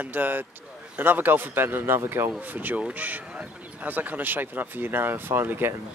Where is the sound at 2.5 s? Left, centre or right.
Right.